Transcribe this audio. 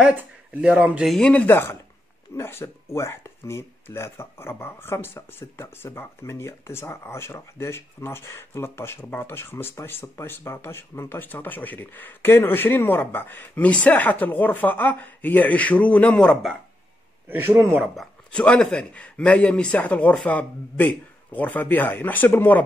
اللي راهم جايين لداخل. نحسب 1 2 3 4 5 6 7 8 9 10 11 12 13 14 15 16 17 18 19 20. كاين 20 مربع. مساحة الغرفة A هي 20 مربع، 20 مربع. السؤال الثاني، ما هي مساحة الغرفة B؟ الغرفة B هاي نحسب المربع.